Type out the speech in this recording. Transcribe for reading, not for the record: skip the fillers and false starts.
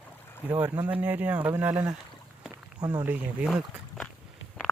ഇത് ഒരെണ്ണം തന്നെയായിട്ട് ഞങ്ങളുടെ പിന്നാലെ തന്നെ വന്നുകൊണ്ടിരിക്കുന്നത്. ഈ നിൽക്ക്.